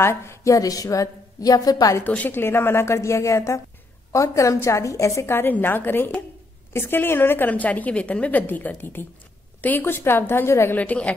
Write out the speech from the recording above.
या रिश्वत या फिर पारितोषिक लेना मना कर दिया गया था और कर्मचारी ऐसे कार्य ना करें, इसके लिए इन्होंने कर्मचारी के वेतन में वृद्धि कर दी थी। तो ये कुछ प्रावधान जो रेगुलेटिंग एक्ट।